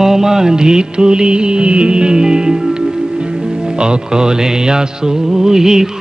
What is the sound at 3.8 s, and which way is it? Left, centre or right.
Music, right.